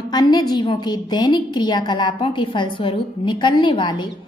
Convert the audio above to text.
अन्य जीवों के दैनिक क्रियाकलापों के फलस्वरूप निकलने वाले।